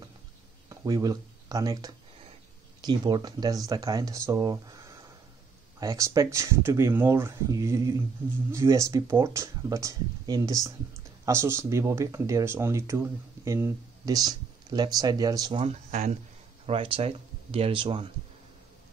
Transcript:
We will connect keyboard, that's the kind. So I expect to be more USB port, but in this Asus VivoBook there is only two. In this left side there is one and right side there is one.